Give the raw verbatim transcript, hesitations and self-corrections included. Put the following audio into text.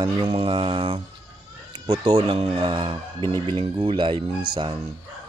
Yung mga buto ng uh, binibiling gulay minsan.